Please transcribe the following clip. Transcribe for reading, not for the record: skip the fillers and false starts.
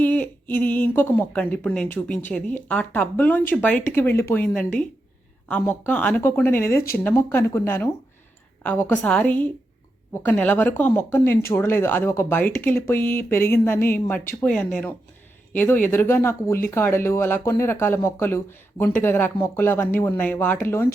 ఇది ఇంకొక మొక్క అండి ఇప్పుడు నేను చూపించేది. ఆ టబ్లోంచి బయటికి వెళ్ళిపోయిందండి ఆ మొక్క. అనుకోకుండా నేను ఏదో చిన్న మొక్క అనుకున్నాను. ఒకసారి ఒక నెల వరకు ఆ మొక్కను నేను చూడలేదు. అది ఒక బయటికి వెళ్ళిపోయి పెరిగిందని మర్చిపోయాను నేను. ఏదో ఎదురుగా నాకు ఉల్లికాడలు అలా కొన్ని రకాల మొక్కలు, గుంటగలగరాకు మొక్కలు అవన్నీ ఉన్నాయి. వాటిలోంచి.